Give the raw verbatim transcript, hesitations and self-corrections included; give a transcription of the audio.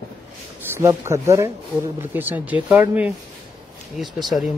Slub खद्दर है और बल्कि इसमें जेकार्ड में है। इस पर सारी।